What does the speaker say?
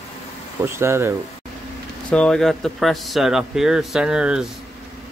Push that out. So I got the press set up here. Center is